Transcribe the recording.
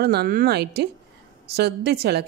നന്നായിട്ട് ശ്രദ്ധിച്ചിളക്കി.